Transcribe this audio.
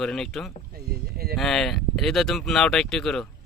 করেন একটু। হ্যাঁ হৃদয়, তুমি নাওটা একটু করো।